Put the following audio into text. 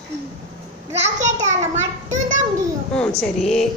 ராக்கெட்டால மட்டும்தான் முடியும். ம், சரி.